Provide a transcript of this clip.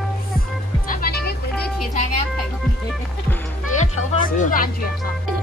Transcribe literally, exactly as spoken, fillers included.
再把你们贵州铁餐给拍过去，这个头发自然卷哈。